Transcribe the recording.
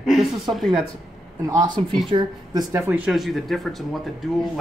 This is something that's an awesome feature. This definitely shows you the difference in what the dual